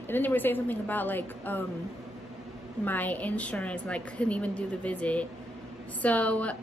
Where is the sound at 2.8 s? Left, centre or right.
Centre.